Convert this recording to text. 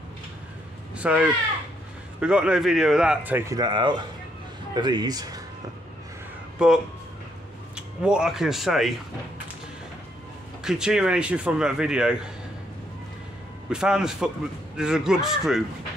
So we got no video of that, taking that out of these. But what I can say, continuation from that video, we found this foot, there's a grub screw.